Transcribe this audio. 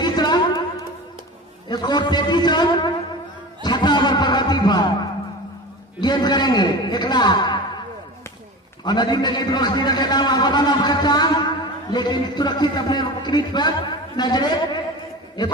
33 run, score 33 run, छठा over प्रगति पर। गेंद करेंगे 1 लाख और नदीम ने गेंद को सीधा खेला, वहां पर रन आउट का चांस, लेकिन सुरक्षित अपने क्रीज पर नजरे।